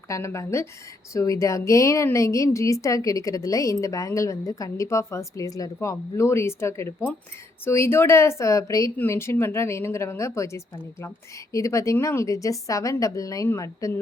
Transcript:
Bangle. So இது again and again restock எடுக்கிறதுல இந்த பேங்கிள் வந்து கண்டிப்பாக ஃபர்ஸ்ட் ப்ளேஸில் இருக்கும். அவ்வளோ ரீஸ்டாக் எடுப்போம். ஸோ இதோட ரேட் மென்ஷன் பண்ணுறேன், வேணுங்கிறவங்க பர்ச்சேஸ் பண்ணிக்கலாம். இது பார்த்திங்கன்னா உங்களுக்கு ஜஸ்ட் 799 மட்டும்தான்.